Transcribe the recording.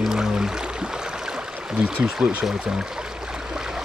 These two split shots on.